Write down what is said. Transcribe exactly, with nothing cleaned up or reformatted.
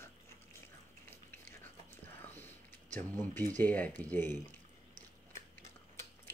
전문 비제이야, 비제이.